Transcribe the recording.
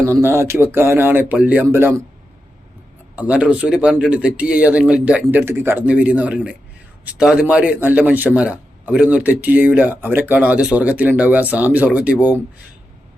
നന്നാക്കി വെക്കാനാണ് പള്ളി അമ്പലം. അള്ളാന്റെ റസൂല് പറഞ്ഞിട്ടുണ്ട്, തെറ്റ് ചെയ്യാതെ നിങ്ങൾ എന്റെ അടുത്തേക്ക് കടന്നു വരികയെന്ന് പറയുന്നത്. ഉസ്താദുമാർ നല്ല മനുഷ്യന്മാരാ, അവരൊന്നും തെറ്റ് ചെയ്യൂല. അവരെക്കാൾ ആദ്യം സ്വർഗത്തിലുണ്ടാവുക. സ്വാമി സ്വർഗത്തിൽ പോവും.